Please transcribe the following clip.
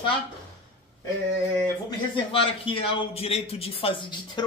Tá? Vou me reservar aqui ao direito de ter